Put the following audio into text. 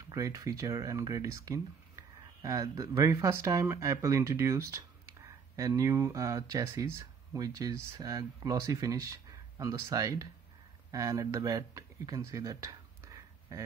Great feature and great skin. The very first time Apple introduced a new chassis, which is a glossy finish on the side, and at the back you can see that.